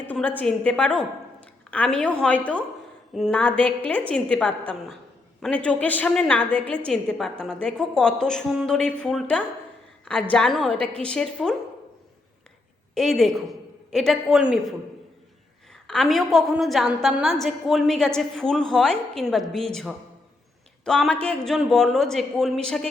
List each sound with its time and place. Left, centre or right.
0.1 s a woman's voice: centre
12.9 s a man's voice: centre
15.9 s a woman's voice: centre